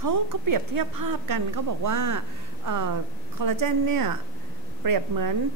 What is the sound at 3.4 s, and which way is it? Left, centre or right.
A woman's voice, right.